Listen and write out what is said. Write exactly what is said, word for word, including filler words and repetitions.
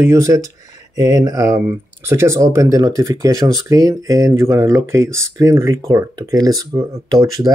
Use it. And um, so just open the notification screen and you're gonna locate screen record. Okay, let's go touch that.